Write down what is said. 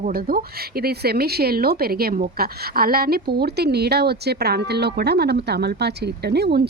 కూడదు. ఇది సెమీ షేడ్లో పెరిగే మొక్క. అలానే పూర్తి నీడ వచ్చే ప్రాంతంలో కూడా మనం తమలపాకు చెట్టుని.